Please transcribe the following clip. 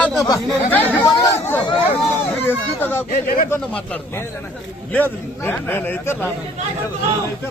మీరు ఎస్పీతో కాకుండా ఎవరితోనో మాట్లాడుతున్నా. లేదు, నేనైతే రాను. నేనైతే.